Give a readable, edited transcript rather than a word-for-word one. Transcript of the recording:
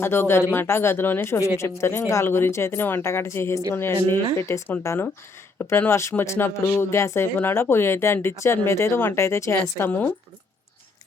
అదొక గది మాట. ఆ గదిలోనే ట్యూషన్ చెప్తాను. ఇంకా వాళ్ళ గురించి అయితే నేను వంట గట్ట చేసేసుకుని అన్నీ పెట్టేసుకుంటాను. ఎప్పుడైనా వర్షం వచ్చినప్పుడు గ్యాస్ అయిపోయినాడు పొయ్యి అయితే అంటించి దాని మీద అయితే వంట అయితే చేస్తాము.